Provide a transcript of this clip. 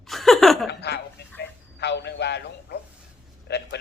ทั้งพระองค์หนึ่งไป พระองค์หนึ่งว่า หลวง เอิ้นเพิ่น